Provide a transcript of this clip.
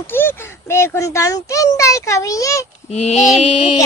Bacon tam tendai khabiye.